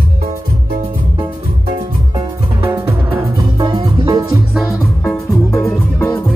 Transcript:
Tú me quedé hechizado, tú me.